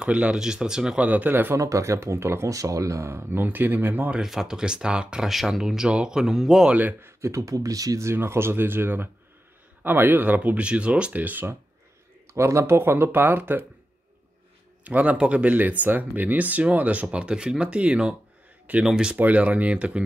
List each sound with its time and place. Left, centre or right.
0.0 s speech: centre
1.0 s speech: right
1.6 s speech: right
4.1 s speech: centre
6.7 s speech: right
7.2 s speech: right
8.1 s speech: right
12.3 s speech: right
14.9 s speech: centre
19.1 s speech: right